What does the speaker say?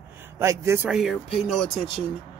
Like this right here, pay no attention.